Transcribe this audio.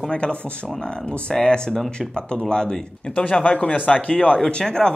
Como é que ela funciona no CS, dando tiro pra todo lado aí. Então já vai começar aqui, ó. Eu tinha gravado